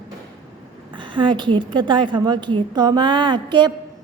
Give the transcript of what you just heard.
5 ขีดก็ใต้คำว่าขีดต่อมาเก็บ